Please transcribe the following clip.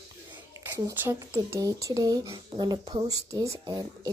You can check the day today. I'm gonna post this and it.